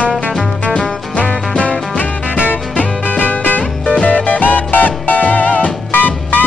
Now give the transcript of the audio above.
(no speech)